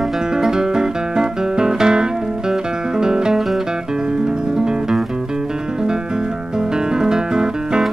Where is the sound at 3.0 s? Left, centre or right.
Centre.